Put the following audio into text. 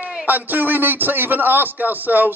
And do we need to even ask ourselves?